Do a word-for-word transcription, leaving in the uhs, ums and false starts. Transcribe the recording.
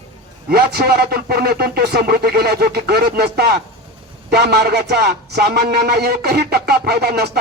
याच शिवारातून पूर्णेतून तो समृद्धी गेला, जो की गरज नसता त्या मार्गाचा सामान्यांना एकही टक्का फायदा नसता.